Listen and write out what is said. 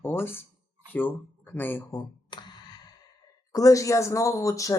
Ось цю книгу. Коли ж я знову